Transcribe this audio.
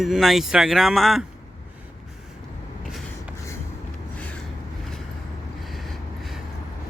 Na Instagrama.